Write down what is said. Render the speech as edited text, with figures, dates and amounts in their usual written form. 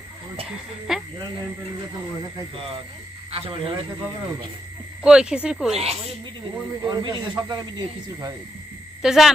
কই খিচুড়ি কই? সব জায়গায় মিটিং খিচুড়ি খায়। তো যান।